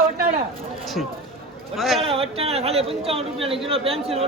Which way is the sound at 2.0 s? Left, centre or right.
Centre.